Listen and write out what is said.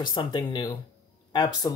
For something new. Absolutely.